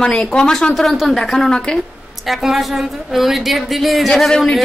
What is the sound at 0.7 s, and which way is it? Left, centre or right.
Speech, centre.